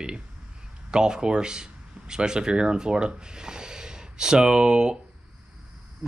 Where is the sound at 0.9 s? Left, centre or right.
Centre.